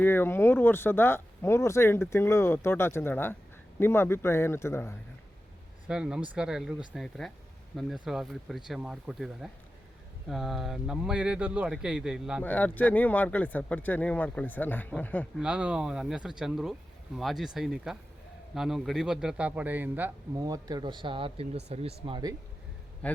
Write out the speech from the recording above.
ಈ 3 ವರ್ಷ 8 ತಿಂಗಳು ತೋಟ ಚಂದ್ರಣ್ಣ, ನಿಮ್ಮ ಅಭಿಪ್ರಾಯ ಏನು ಚಂದ್ರಣ್ಣ? ಸರ್ ನಮಸ್ಕಾರ ಎಲ್ರಿಗೂ ಸ್ನೇಹಿತರೆ. ನನ್ನ ಹೆಸರು ಆಲ್ರೆಡಿ ಪರಿಚಯ ಮಾಡಿಕೊಟ್ಟಿದ್ದಾರೆ. ನಮ್ಮ ಏರಿಯಾದಲ್ಲೂ ಅಡಿಕೆ ಇದೆ, ಇಲ್ಲ ಅಂತ. ಪರಿಚಯ ನೀವು ಮಾಡ್ಕೊಳ್ಳಿ ಸರ್, ಪರಿಚಯ ನೀವು ಮಾಡ್ಕೊಳ್ಳಿ ಸರ್. ನನ್ನ ಹೆಸರು ಚಂದ್ರು, ಮಾಜಿ ಸೈನಿಕ. ನಾನು ಗಡಿ ಭದ್ರತಾ ಪಡೆಯಿಂದ 32 ವರ್ಷ 6 ತಿಂಗಳು ಸರ್ವಿಸ್ ಮಾಡಿ.